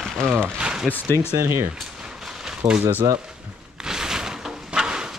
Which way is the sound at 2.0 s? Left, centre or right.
Centre.